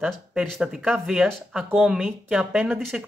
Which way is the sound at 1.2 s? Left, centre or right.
Centre.